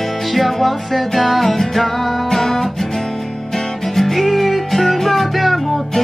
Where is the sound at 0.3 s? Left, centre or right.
Centre.